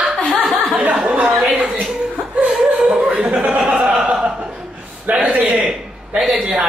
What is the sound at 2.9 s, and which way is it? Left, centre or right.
Chuckle, right.